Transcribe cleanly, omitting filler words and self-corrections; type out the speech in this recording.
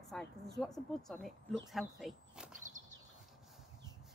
Side, because there's lots of buds on it, looks healthy.